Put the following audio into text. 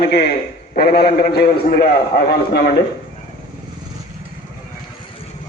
పూలమాలంకరణ చేయవలసిందిగా ఆహ్వానిస్తున్నామండి.